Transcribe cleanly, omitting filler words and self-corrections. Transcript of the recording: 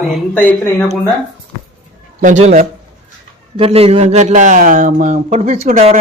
ఎంత చెప్పినా వినకుండా. మంచిగా ఉందా? గట్ల గట్లా పొడిపించుకుంటారు.